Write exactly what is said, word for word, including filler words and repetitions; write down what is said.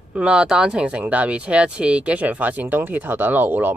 咁啊，單程乘搭列車一次，機場快線東鐵頭等羅湖落。